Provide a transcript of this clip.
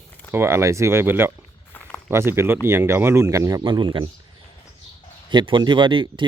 เพราะว่าอะไหล่ซื้อไว้เบิดแล้ว ว่าสิเป็นรถอีหยังเดี๋ยวมาลุ้นกันครับมาลุ้นกัน เหตุผลที่ว่าที่